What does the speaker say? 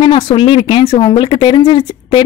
நான் சொல்லியிருக்கேன். ஸோ உங்களுக்கு தெரிஞ்சிருச்சு.